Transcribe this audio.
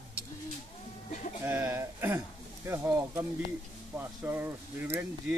Keiho Gambih Pastor Reverend G.